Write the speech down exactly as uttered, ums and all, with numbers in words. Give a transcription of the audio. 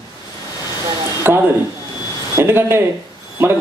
కాదది. ఎందుకంటే మనకు.